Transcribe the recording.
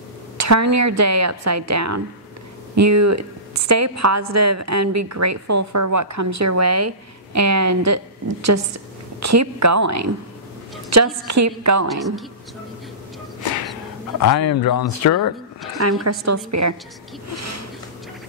Turn your day upside down. You stay positive and be grateful for what comes your way and just keep going. Just keep going. I am John Stewart. I'm Crystal Spear.